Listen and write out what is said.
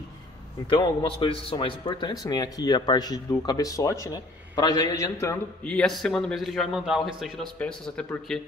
Então, algumas coisas que são mais importantes, né? Aqui a parte do cabeçote, né? Para já ir adiantando. E essa semana mesmo ele já vai mandar o restante das peças, até porque